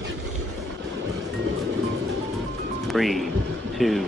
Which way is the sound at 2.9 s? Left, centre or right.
Centre.